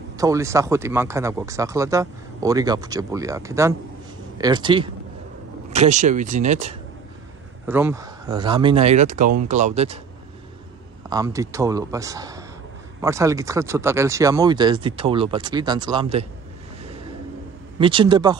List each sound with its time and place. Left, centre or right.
0.2 s speech: centre
7.6 s speech: centre
11.1 s speech: centre
17.7 s speech: centre